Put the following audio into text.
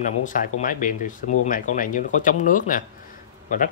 Nào muốn xài con máy pin thì mua con này, con này như nó có chống nước nè và rất.